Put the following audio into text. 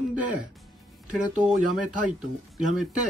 でテレ東を辞めたいと、辞めて。